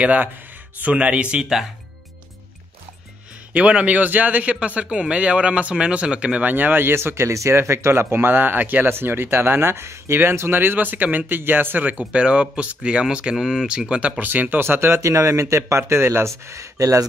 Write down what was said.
Queda su naricita. Y bueno, amigos, ya dejé pasar como media hora más o menos en lo que me bañaba y eso que le hiciera efecto a la pomada aquí a la señorita Dana. Y vean, su nariz básicamente ya se recuperó, pues digamos que en un 50%. O sea, todavía tiene obviamente parte de las